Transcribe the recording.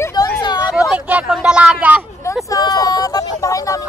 Doon sa Putik niya kong dalaga. Doon sa kapitbahay namin.